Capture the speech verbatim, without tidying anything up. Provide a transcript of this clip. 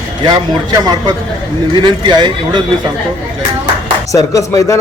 या मोर्चामार्फत विनंती आहे, एवढंच मी सांगतो. जय हिंद. सर्कस मैदान.